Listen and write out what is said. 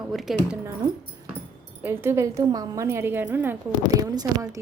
ఊరికి వెళ్తున్నాను. వెళ్తూ వెళ్తూ మా అమ్మని అడిగాను, నాకు దేవుని సామాన్లు.